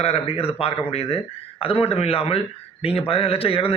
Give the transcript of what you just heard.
அப்படிங்கிறது பார்க்க முடியுது. அது மட்டும் இல்லாமல் நீங்கள் 17 லட்சம் இழந்து.